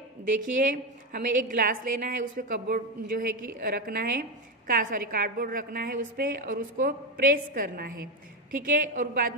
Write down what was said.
देखिए, हमें एक ग्लास लेना है, उस पर कपबोर्ड जो है कि रखना है, कार्डबोर्ड रखना है उस पर और उसको प्रेस करना है, ठीक है। और बाद।